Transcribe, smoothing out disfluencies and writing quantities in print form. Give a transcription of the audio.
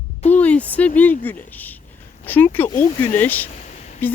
Bu ise bir güneş. Çünkü o güneş.